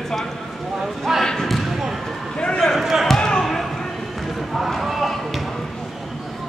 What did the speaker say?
Time.